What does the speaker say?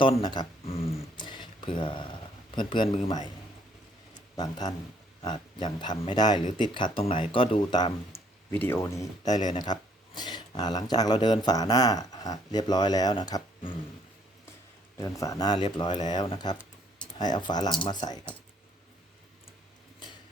ต้นนะครับ เผื่อ เพื่อนๆมือใหม่ บางท่านอาจยังทำไม่ได้หรือติดขัดตรงไหนก็ดูตามวิดีโอนี้ได้เลยนะครับ หลังจากเราเดินฝาหน้าเรียบร้อยแล้วนะครับ เดินฝาหน้าเรียบร้อยแล้วนะครับ ให้เอาฝาหลังมาใส่ครับ